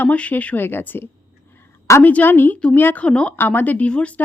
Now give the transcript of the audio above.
আমার শেষ হয়ে গেছে। আমি জানি তুমি এখনও আমাদের ডিভোর্সটা।